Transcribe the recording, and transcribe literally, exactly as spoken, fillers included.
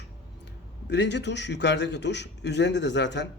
Birinci tuş, yukarıdaki tuş. Üzerinde de zaten.